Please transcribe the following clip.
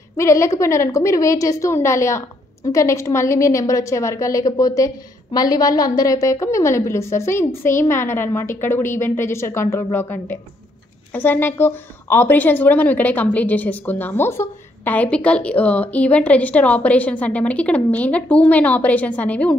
మీరు వెళ్ళకపోయినారనుకో, మీరు వెయిట్ చేస్తూ ఉండాలి ఇంకా నెక్స్ట్ మళ్ళీ మీ నెంబర్ వచ్చే వరకు, లేకపోతే మళ్ళీ వాళ్ళు అందరూ అయిపోయాక మిమ్మల్ని పిలుస్తారు. So in same manner అనమాట ఇక్కడ కూడా event register control black అంటే. సో నాకు ఆపరేషన్స్ కూడా మనం ఇక్కడే కంప్లీట్ చేసేసుకుందాము. So typical event register operations అంటే మనకి ఇక్కడ మెయిన్గా two main operations అనేవి.